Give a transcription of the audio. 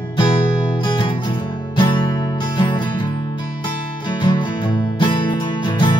(no speech)